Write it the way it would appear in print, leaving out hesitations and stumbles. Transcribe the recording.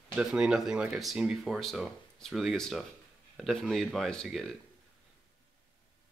Definitely nothing like I've seen before, so it's really good stuff. I definitely advise to get it.